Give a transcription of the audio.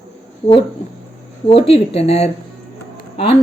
ஓட்டிவிட்டனர்.